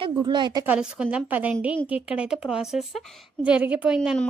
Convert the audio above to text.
గుడిలో అయితే కలుసుకుందాం పదండి. ఇంక ఇక్కడైతే ప్రాసెస్ జరిగిపోయింది అనమాట.